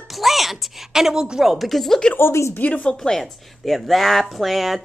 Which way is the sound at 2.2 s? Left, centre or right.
Left.